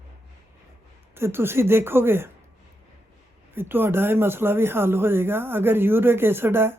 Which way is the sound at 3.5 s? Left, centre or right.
Centre.